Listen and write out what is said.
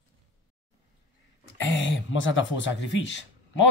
Mo s'ha da fà 'o sacrificio. Mo